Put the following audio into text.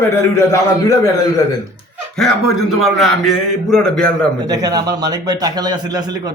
Battery উঠে আমার দুটা ব্যাটারি উঠে দেন। হ্যাঁ, পর্যন্ত পারো না, আমি এই পুরোটা বেলটা। দেখেন আমার মালিক ভাই টাকা লাগা চিল্লাচিল্লি।